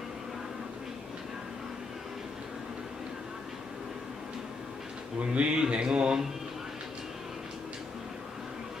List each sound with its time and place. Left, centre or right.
5.2 s mantra: right